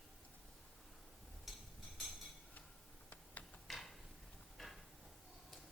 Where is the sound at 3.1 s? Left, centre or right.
Left.